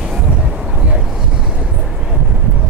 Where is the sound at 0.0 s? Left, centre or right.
Centre.